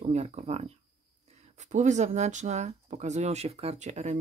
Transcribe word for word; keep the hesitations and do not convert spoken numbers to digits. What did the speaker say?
Umiarkowania. Wpływy zewnętrzne pokazują się w karcie Eremita.